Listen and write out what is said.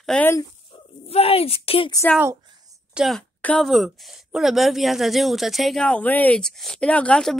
And Reigns kicks out the cover. What did Murphy have to do to take out Reigns? And now got the